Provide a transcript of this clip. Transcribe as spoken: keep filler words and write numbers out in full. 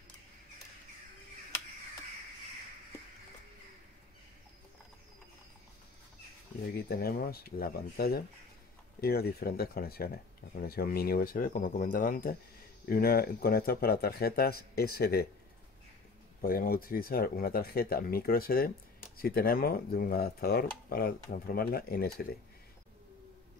Y aquí tenemos la pantalla y las diferentes conexiones. La conexión mini U S B, como he comentado antes, y una, un conector para tarjetas S D. Podemos utilizar una tarjeta micro S D si tenemos de un adaptador para transformarla en S D.